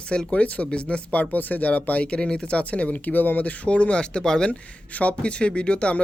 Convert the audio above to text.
Sell করি। So business পারপাসে যারা পাইকারি নিতে চাচ্ছেন এবং কীভাবে আমাদের শোরুমে আসতে পারবেন সব কিছু এই ভিডিওতে আমরা।